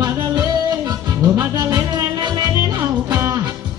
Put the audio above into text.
Madalena, oh Madalena, lele, lele,